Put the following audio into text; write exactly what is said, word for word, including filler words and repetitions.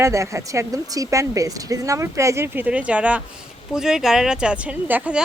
দেখাচ্ছি একদম chip and best reasonable প্রাইজের ভিতরে যারা পুজোয় গাড়ারা চাচ্ছেন, দেখা যায়।